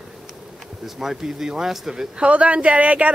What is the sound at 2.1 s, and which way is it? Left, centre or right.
Speech, right.